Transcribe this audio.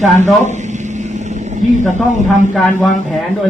การรบ ที่จะต้องทำการวางแผนโดย